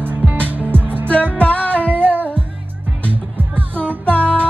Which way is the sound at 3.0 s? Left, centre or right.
Right.